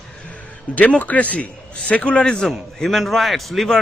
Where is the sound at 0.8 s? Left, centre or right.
Left.